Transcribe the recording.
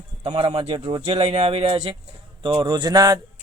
તમારા માટે રોજે લઈને આવી રહ્યા છે. તો રોજના.